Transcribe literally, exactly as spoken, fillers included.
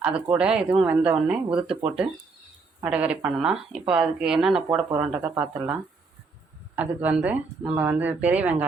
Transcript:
அது கூட இதுவும் வெந்த உடனே உதுத்து போட்டு வடகறி பண்ணலாம். இப்போ அதுக்கு என்னென்ன போட போகிறோன்றதை பார்த்துடலாம். அதுக்கு வந்து நம்ம வந்து பெரிய வெங்காயம்.